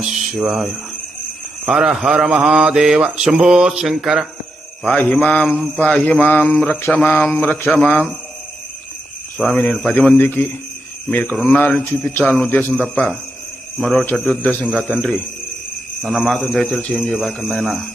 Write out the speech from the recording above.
శివాయ. హర హర మహాదేవ శంభో శంకర పాహి మాం పాహి మాం రక్ష మాం రక్ష మాం. స్వామి, నేను 10 మందికి మీరు ఇక్కడ ఉన్నారని చూపించాలని ఉద్దేశం తప్ప మరో చెడ్డ ఉద్దేశంగా తండ్రి నన్ను మాత్రం దయచేసి ఏం చేయబాకండి.